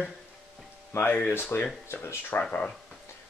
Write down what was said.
My area is clear, except for this tripod.